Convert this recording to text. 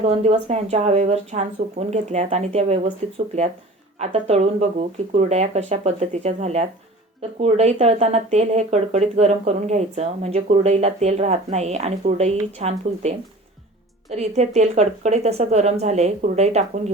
2 दिवस फॅनच्या हवेवर छान सुकवून घेतल्यात आणि त्या व्यवस्थित सुकल्यात. आता तळून बघू की कुरडया कशा पद्धतीच्या झाल्यात. तर कुरडई तळताना तेल हे कडकडीत गरम करून घ्यायचं, म्हणजे कुरडईला तेल राहत नाही आणि कुरडई छान फुलते. तर इथे तेल कडकडीत असं गरम झाले, कुरडई टाकून घेऊ.